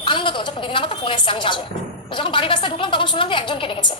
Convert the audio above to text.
আনন্দ তো, যে দিদি আমার তো ফোন এসেছে, আমি যাবো। তো যখন বাড়ির রাস্তায় ঢুকলাম তখন শুনলাম যে একজনকে ডেকেছে।